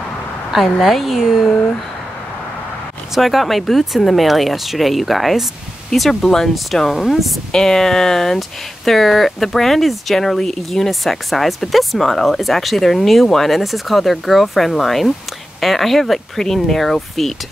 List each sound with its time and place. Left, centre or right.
0.7 s speech: centre
3.2 s speech: centre